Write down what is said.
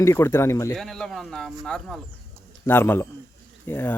ತಿಂಡಿ ಕೊಡ್ತೀರಾ ನಿಮ್ಮಲ್ಲಿ? ಏನಿಲ್ಲ madam, normal. Normal.